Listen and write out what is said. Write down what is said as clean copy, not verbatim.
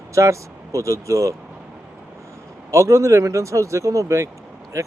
Charge প্রযোজ্য। অগ্রণী remittance house যে কোনো ব্যাংক।